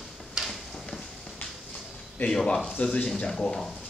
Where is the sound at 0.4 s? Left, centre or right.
Centre.